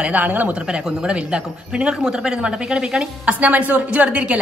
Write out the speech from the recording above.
അതായത് ആണുങ്ങളെ മൂത്രപ്പരയൊക്കെ ഒന്നും കൂടെ വലുതാക്കും, പെണ്ണുങ്ങൾക്ക് മൂത്രപ്പര വേണ്ട. പേക്കാണി പേക്കാണി. അസ്ന മൻസൂർ, ഇജ് വെറുതെ ഇരിക്കല്ലേ.